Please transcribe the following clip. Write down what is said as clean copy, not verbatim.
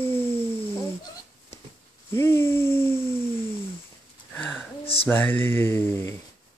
Yay! Smiley.